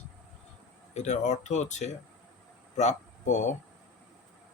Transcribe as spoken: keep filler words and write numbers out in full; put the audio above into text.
এটার অর্থ হচ্ছে প্রাপ্য।